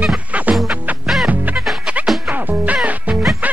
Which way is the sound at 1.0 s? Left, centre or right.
Centre.